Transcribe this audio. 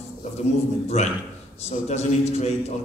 of the movement. Right. So doesn't it create all